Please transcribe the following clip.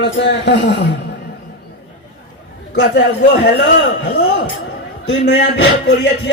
কছে, গো hello. Hello. তুই নয়া বিয়ে করিয়াছি।